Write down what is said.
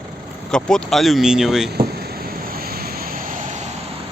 Капот алюмінієвий.